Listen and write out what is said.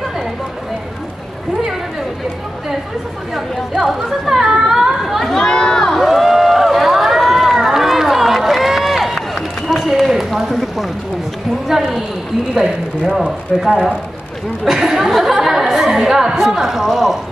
최근에 앨범에 그해 여름에 우리의 수록된 Sorry So Sorry라는 노래인데요. 어떠셨나요? 좋아요. 사실 저한테 굉장히 의미가 있는데요. 왜일까요? 왜냐하면 제가 태어나서.